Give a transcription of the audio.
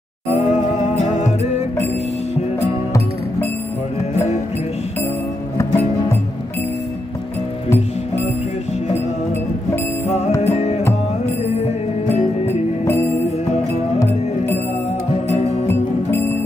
Hare Krishna, Hare Krishna, Krishna Krishna, Hare Hare, Hare Rama.